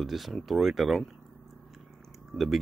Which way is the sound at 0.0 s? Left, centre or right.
Centre.